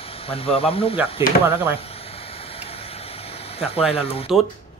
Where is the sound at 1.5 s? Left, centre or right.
Left.